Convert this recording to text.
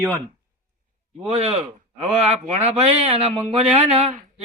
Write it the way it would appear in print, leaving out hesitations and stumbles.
જુઓ હવે આ ભોણાભાઈ અને મંગોને હે ને.